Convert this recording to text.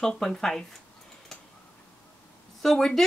12.5. So with